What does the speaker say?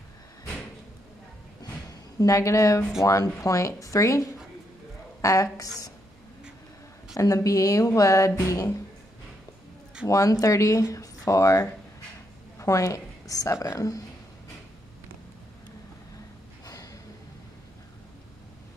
Negative 1.3 x, and the b would be 134.7.